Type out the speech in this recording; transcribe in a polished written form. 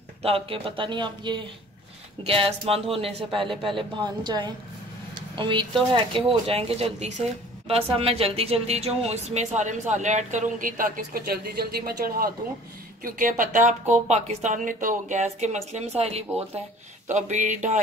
ताकि पता नहीं अब ये गैस बंद होने से पहले पहले बन जाएं। उम्मीद तो है कि हो जाएंगे जल्दी से। बस अब मैं जल्दी जल्दी जो हूँ इसमें सारे मसाले ऐड करूँगी ताकि इसको जल्दी जल्दी मैं चढ़ा दूँ, क्योंकि पता है आपको पाकिस्तान में तो गैस के मसले मसाइल ही बहुत हैं। तो अभी 2:30।